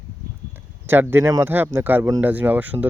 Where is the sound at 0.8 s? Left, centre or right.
Right.